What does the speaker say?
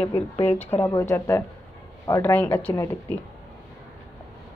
फिर पेज ख़राब हो जाता है और ड्राइंग अच्छी नहीं दिखती।